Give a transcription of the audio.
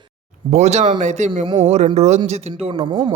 భోజనాన్ని అయితే మేము 2 రోజుల నుంచి తింటూ ఉన్నాము.